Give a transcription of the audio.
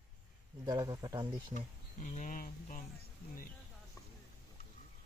দাঁড়া কাকা, টান দিস নে। না, টান নেই।